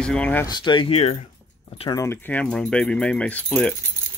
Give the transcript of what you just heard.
He's going to have to stay here. I turned on the camera and baby Maymay split.